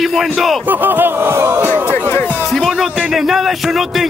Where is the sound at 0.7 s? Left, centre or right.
Right.